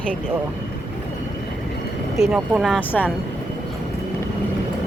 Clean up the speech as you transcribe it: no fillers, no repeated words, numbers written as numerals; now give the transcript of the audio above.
Oh. Pinupunasan.